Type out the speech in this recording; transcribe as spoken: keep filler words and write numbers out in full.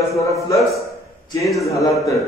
असणारा flux change झाला तर.